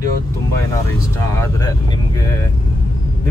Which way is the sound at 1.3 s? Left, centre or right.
Centre.